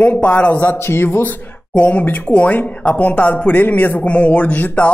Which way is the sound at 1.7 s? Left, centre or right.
Left.